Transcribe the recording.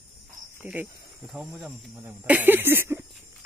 दिनै। गोथाव मोजां मोजां मोनथारबाय।